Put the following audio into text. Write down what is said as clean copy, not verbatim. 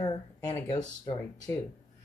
And a ghost story too.